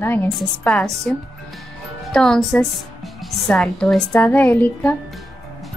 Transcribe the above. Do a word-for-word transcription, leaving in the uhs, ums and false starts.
En ese espacio. Entonces salto esta délica.